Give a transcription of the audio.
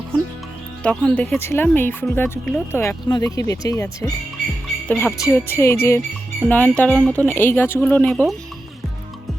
তখন দেখেছিলাম এই ফুল গাছগুলো, তো এখনও দেখি বেঁচেই আছে। তো ভাবছি হচ্ছে এই যে নয়নতারার মতন এই গাছগুলো নেব।